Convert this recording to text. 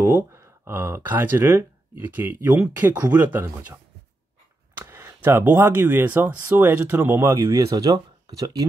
가지를 이렇게 용케 구부렸다는 거죠. 자, 뭐 하기 위해서? So as to는 뭐뭐 하기 위해서죠. 그쵸?